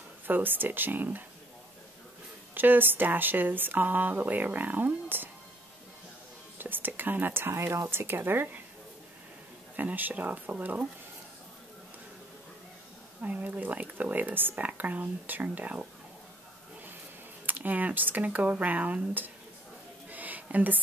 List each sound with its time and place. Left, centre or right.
0.3 s speech: right
2.5 s speech: right
6.6 s speech: right
9.8 s speech: right
13.2 s speech: centre
17.5 s speech: right
20.1 s a sound: right